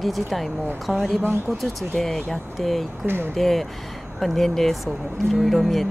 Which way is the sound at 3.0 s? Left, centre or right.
Right.